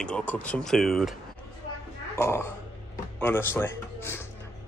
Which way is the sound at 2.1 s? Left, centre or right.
Centre.